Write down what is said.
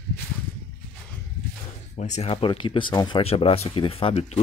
Vou encerrar por aqui, pessoal. Um forte abraço aqui de Fábio.